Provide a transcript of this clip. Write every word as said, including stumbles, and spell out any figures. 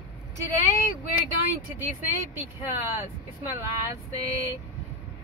Today we're going to Disney because it's my last day.